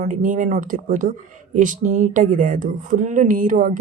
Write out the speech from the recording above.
ನೋಡಿ, ನೀವೇ ನೋಡ್ತಿರ್ಬೋದು ಎಷ್ಟು ನೀಟಾಗಿದೆ ಅದು. ಫುಲ್ಲು ನೀರು ಆಗಿ.